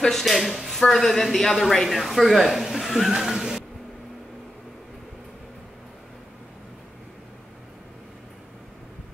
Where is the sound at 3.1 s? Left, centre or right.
Centre.